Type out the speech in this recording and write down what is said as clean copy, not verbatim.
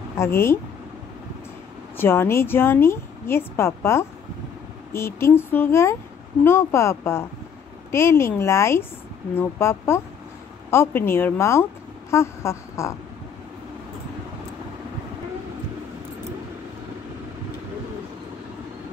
Again. Johnny, Johnny, yes papa. Eating sugar? No papa. Telling lies? No papa. Open your mouth, ha ha ha.